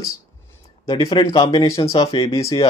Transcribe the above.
The different combinations of ABC